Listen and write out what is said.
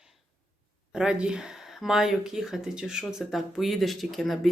Раді майок їхати, чи що це так, поїдеш тільки на.